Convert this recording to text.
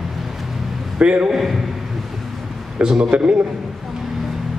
Pero eso no termina.